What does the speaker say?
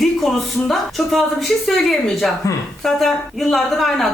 Dil konusunda çok fazla bir şey söyleyemeyeceğim. Zaten yıllardır aynı.